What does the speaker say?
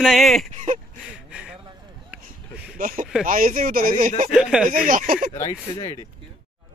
नहीं. हाँ, ऐसे ही उतर, ऐसे ऐसे जा. राइट से जा.